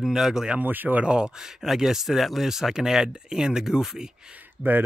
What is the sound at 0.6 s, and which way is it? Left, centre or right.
Speech, right.